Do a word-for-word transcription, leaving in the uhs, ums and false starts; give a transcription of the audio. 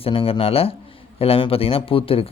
சீசனுங்கிறனால எல்லாமே பார்த்திங்கன்னா பூத்து இருக்கு.